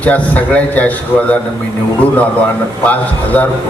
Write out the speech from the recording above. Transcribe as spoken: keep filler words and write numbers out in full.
सगळ्याच्या आशीर्वादानं मी निवडून आलो आणि पाच हजार.